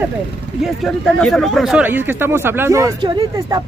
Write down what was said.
Y es que ahorita no estamos profesora, y es que estamos hablando. Y es que ahorita está.